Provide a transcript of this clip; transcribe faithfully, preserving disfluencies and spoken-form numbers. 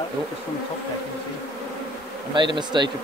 Just from the top deck, you see. I made a mistake of